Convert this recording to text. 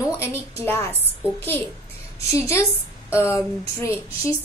No any glass, okay? She just drink. She